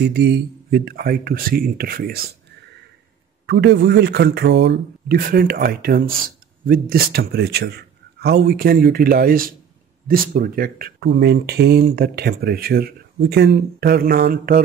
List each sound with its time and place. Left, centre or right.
0.0 s speech: right
3.4 s speech: right